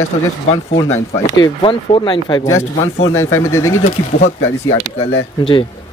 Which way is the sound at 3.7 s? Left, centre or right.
Left.